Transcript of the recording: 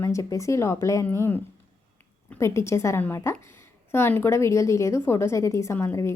అని చెప్పేసి లోపలే అన్నీ పెట్టించేశారనమాట. సో అన్నీ కూడా వీడియోలు తీయలేదు, ఫొటోస్ అయితే తీసాం అందరివి.